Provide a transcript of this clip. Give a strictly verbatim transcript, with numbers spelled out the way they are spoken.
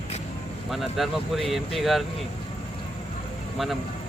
మన ధర్మపురి ఎంపీ గారిని మనం.